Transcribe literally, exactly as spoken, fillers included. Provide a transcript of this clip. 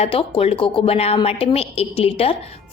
તો cold cocoa બનાવવા માટે મેં એક લીટર.